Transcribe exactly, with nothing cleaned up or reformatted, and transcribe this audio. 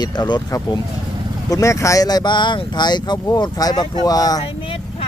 เอารถครับผม คุณแม่ขายอะไรบ้าง ขายข้าวโพด ขายบักถั่ว ขายเม็ดค่ะ